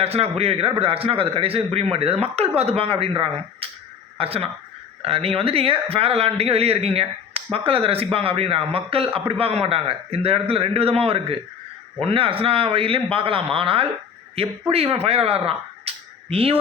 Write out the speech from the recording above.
அர்ச்சனா புரிய வைக்கிறார். பட் அர்ச்சனாக்கு அது கடைசியும் புரிய மாட்டேங்குது. அது மக்கள் பார்த்துப்பாங்க அப்படின்றாங்க. அர்ச்சனா நீங்கள் வந்துட்டீங்க, ஃபேராக விளாண்டுட்டீங்க, வெளியே இருக்கீங்க, மக்கள் அதை ரசிப்பாங்க அப்படின்றாங்க. மக்கள் அப்படி பார்க்க மாட்டாங்க. இந்த இடத்துல ரெண்டு விதமாகவும் இருக்குது. ஒன்று அர்ச்சனா வழியிலையும் பார்க்கலாம். ஆனால் எப்படி இவன் ஃபயர் விளாட்றான், நீ.